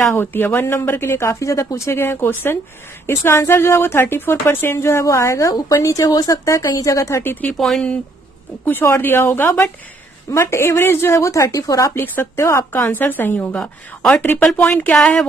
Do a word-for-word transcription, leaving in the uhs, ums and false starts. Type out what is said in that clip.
होती है। One number के लिए काफी ज्यादा पूछे गए हैं क्वेश्चन। इसका आंसर जो है वो thirty four percent जो है वो आएगा। ऊपर नीचे हो सकता है, कहीं जगह thirty three point कुछ और दिया होगा, but but average जो है वो थर्टी फोर आप लिख सकते हो, आपका आंसर सही होगा। और ट्रिपल पॉइंट क्या है?